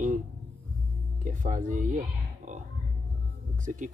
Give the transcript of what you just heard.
Quer fazer aí, ó. Isso aqui.